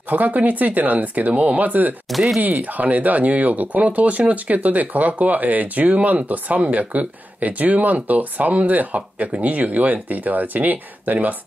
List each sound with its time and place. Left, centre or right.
0.1 s speech: right
2.0 s speech: centre
2.4 s speech: right